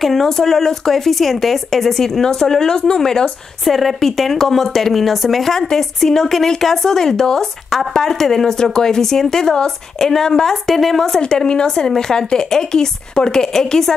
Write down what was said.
Que no solo los coeficientes, es decir, no solo los números, se repiten como términos semejantes, sino que en el caso del 2, aparte de nuestro coeficiente 2, en ambas tenemos el término semejante x, porque x al